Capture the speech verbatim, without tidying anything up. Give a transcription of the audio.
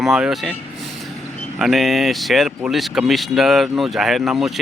આવ્યો છે અને શહેર પોલીસ કમિશનરનું જાહેરનામું છે.